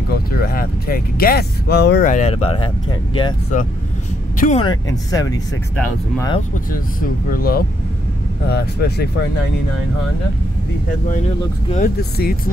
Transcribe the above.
Go through a half a tank of gas. Well, we're right at about a half a tank of gas, so 276,000 miles, which is super low, especially for a 99 Honda. The headliner looks good. The seats